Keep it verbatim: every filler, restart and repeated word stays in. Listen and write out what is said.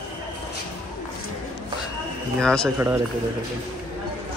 यहाँ से खड़ा रह के देखो।